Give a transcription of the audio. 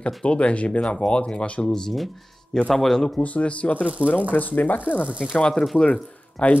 Fica todo RGB na volta, quem gosta de luzinha. E eu tava olhando o custo desse water cooler, é um preço bem bacana, pra quem quer um water cooler aí.